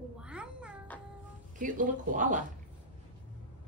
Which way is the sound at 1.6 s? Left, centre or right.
Right.